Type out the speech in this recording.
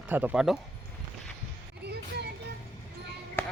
થતો પાડો.